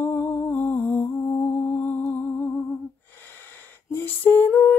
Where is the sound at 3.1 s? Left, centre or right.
Left.